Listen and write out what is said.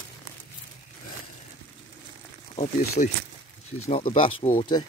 Obviously, this is not the best water.